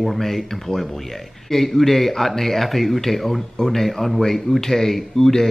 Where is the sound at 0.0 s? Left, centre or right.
Centre.